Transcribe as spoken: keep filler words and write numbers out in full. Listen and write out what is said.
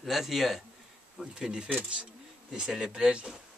Last year, on twenty-fifth, they celebrate.